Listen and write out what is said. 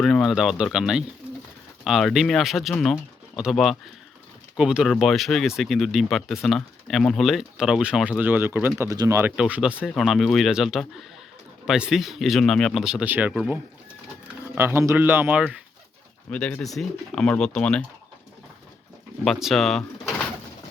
পরিমাণে দেওয়ার দরকার নাই। আর ডিমে আসার জন্য অথবা কবুতরের বয়স হয়ে গেছে কিন্তু ডিম পারতেছে না, এমন হলে তারা অবশ্যই আমার সাথে যোগাযোগ করবেন। তাদের জন্য আরেকটা ওষুধ আছে, কারণ আমি ওই রেজাল্টটা পাইছি, এই জন্য আমি আপনাদের সাথে শেয়ার করব। আর আলহামদুলিল্লাহ আমি দেখাতেছি আমার বর্তমানে বাচ্চা।